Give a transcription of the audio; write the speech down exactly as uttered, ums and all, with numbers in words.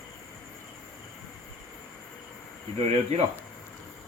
กินเร็วๆจีเนาะ